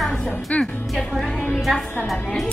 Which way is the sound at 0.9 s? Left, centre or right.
Centre.